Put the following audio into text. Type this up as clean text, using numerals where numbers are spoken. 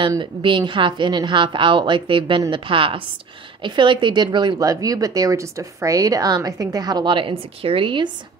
Being half in and half out like they've been in the past. I feel like they did really love you, but they were just afraid. I think they had a lot of insecurities.